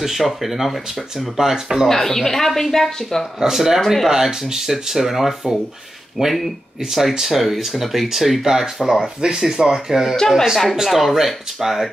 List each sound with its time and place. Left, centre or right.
0.0 s speech: centre
1.9 s speech: centre
3.3 s speech: centre
4.1 s speech: centre
10.8 s speech: centre